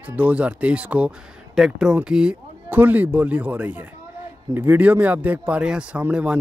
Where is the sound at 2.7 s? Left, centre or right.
Right.